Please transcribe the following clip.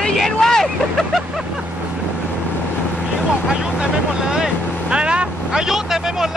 ได้ยินเว้ย พี่บอกพายุเต็มไปหมดเลย อะไรนะ พายุเต็มไปหมดเลย